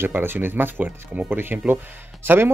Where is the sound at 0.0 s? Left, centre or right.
Right.